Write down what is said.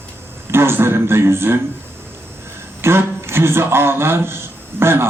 Gözlerimde yüzün, gökyüzü ağlar, ben.